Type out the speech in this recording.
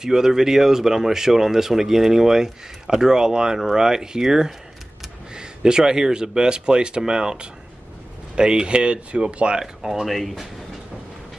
Few other videos, but I'm going to show it on this one again anyway. I draw a line right here. This right here is the best place to mount a head to a plaque on a